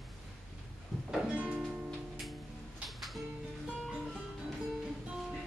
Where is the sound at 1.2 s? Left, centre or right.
Centre.